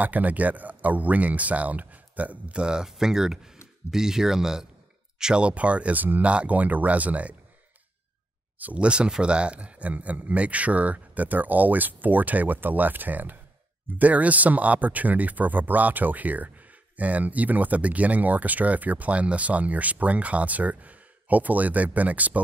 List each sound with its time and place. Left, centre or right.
0.0 s speech: right
2.6 s speech: centre; by 7.3 s right
8.7 s speech: right